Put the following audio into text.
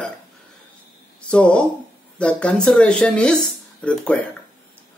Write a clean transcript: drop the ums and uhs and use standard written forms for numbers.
So the consideration is required.